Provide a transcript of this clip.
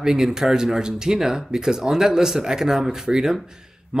Being encouraged in Argentina because on that list of economic freedom,